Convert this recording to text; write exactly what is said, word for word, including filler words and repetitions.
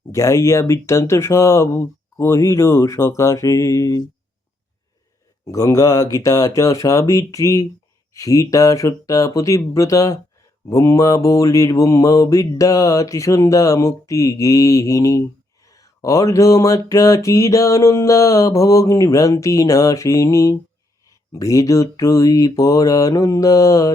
যাইয়া বৃত্তান্ত সব কহিল সকাশে। গঙ্গা গীতা চ সাবিত্রী সীতা সত্যা পতিব্রতা, ব্রহ্মা বলির ব্রহ্ম বিদ্যা ত্রিসন্ধ্যা মুক্তি গেহিনী। অর্ধমাত্রা চিদানন্দা ভবগ্নি ভ্রান্তি নাশিনী, বেদত্রয়ী পরানন্দা।